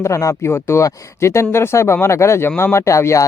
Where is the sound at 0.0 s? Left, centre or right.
Left.